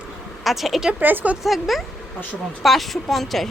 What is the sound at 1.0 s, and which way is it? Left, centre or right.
Speech, right.